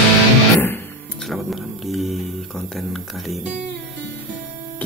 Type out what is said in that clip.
Selamat malam. Di konten kali ini.